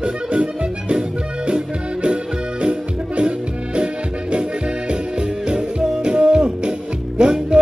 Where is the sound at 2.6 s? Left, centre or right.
Right.